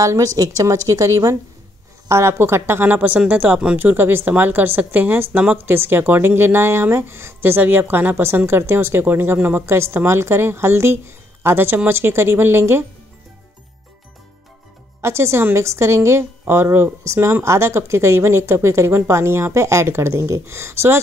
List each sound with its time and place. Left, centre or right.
0.0 s a woman's voice: right
2.0 s speech: right
2.9 s speech: right
3.7 s speech: right
9.7 s speech: right
15.0 s speech: right